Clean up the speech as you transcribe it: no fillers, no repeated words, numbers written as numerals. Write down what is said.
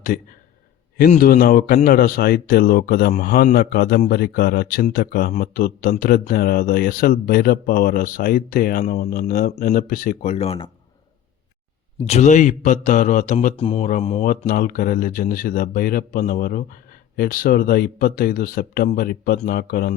ಇಂದು ನಾವು ಕನ್ನಡ ಸಾಹಿತ್ಯ ಲೋಕದ ಮಹಾನ್ ಕಾದಂಬರಿಕಾರ, ಚಿಂತಕ ಮತ್ತು ತಂತ್ರಜ್ಞರಾದ ಎಸ್.ಎಲ್. ಭೈರಪ್ಪ ಅವರ ಸಾಹಿತ್ಯಯಾನವನ್ನು ನೆನಪಿಸಿಕೊಳ್ಳೋಣ. ಜುಲೈ 26, 1934ರಲ್ಲಿ ಜನಿಸಿದ ಭೈರಪ್ಪನವರು 2025 ಸೆಪ್ಟೆಂಬರ್ 24ರಂದು.